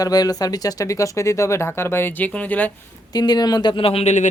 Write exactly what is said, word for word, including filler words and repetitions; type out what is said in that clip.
বাইরে হলে সার্ভিস চার্জটা বিকাশ করে দিতে হবে। ঢাকার বাইরে যে কোনো জেলায় তিন দিনের মধ্যে আপনারা হোম ডেলিভারি।